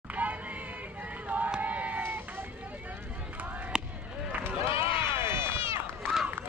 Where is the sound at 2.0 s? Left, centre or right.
Right.